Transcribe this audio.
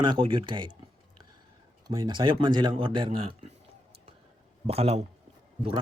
Nako gyud kay may nasayop man silang order nga bakalaw dura.